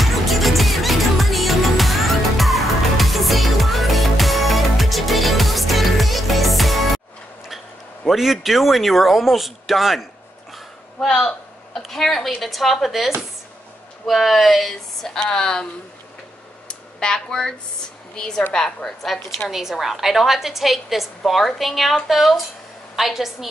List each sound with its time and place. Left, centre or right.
0.0 s music: centre
8.1 s speech: centre
11.0 s a sound: centre
12.4 s speech: centre
15.1 s speech: centre
16.6 s a sound: centre
18.1 s a woman's voice: centre
19.5 s speech: centre